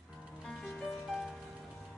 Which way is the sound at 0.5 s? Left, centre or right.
Centre.